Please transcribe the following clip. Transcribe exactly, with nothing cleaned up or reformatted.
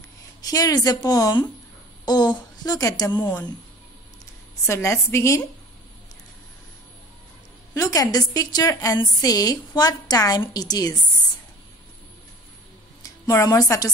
Here is a poem, Oh, Look at the Moon. So let's begin. Look at this picture and say what time it is. মৰমৰ ছাত্ৰ।